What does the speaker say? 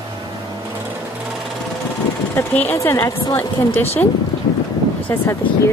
The paint is in excellent condition. It does have the heater.